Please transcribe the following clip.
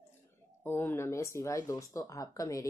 ओम नमः शिवाय। दोस्तों, आपका मेरे